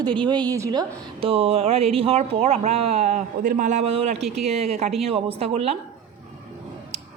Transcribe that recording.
দেরি হয়ে গিয়েছিলো, তো ওরা রেডি হওয়ার পর আমরা ওদের মালা বদল আর কেক কাটিংয়ের ব্যবস্থা করলাম।